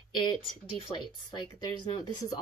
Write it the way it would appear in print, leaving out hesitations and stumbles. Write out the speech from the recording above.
It deflates. Like there's no, this is